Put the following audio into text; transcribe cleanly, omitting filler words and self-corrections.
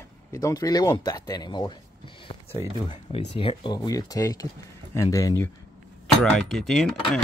We don't really want that anymore. So you do, you see here, oh, you take it and then you strike it in.